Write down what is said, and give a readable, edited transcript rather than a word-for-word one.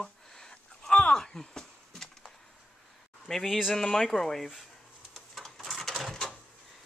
Ah! Maybe he's in the microwave.